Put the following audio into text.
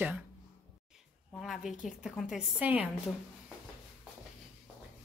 Vamos lá ver o que que tá acontecendo.